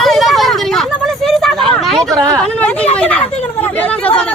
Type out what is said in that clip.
அந்த புள்ள சீரியஸா. தூக்குறேன். 12 மணிக்கு. இப்படிதான் சார்.